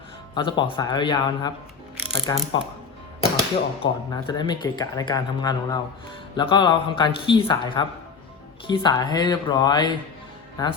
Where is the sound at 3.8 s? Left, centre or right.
Centre.